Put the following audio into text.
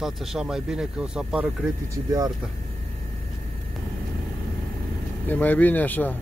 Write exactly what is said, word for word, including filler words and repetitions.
Stați așa mai bine că o să apară criticii de artă. E mai bine așa.